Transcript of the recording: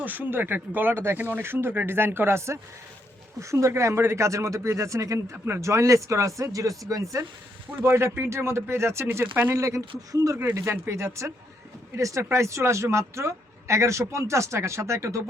সুন্দর একটা গলাটা দেখেন, অনেক সুন্দর করে ডিজাইন করা আছে, খুব সুন্দর করে এমব্রয়ডারি কাজের মধ্যে পেয়ে যাচ্ছেন। এখানে আপনার জয়েন্টলেস করা আছে জিরো সিকোয়েন্সের, ফুল বডিটা প্রিন্টের মধ্যে পেয়ে যাচ্ছেন। নিচের প্যানেলটা কিন্তু খুব সুন্দর করে ডিজাইন পেয়ে যাচ্ছেন। এই ড্রেসটার প্রাইস চলে আসবে মাত্র 1150 টাকা, সাথে একটা।